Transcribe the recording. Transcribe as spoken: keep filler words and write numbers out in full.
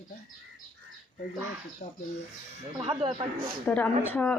मला हात धुवायला पाहिजे. तर आमच्या.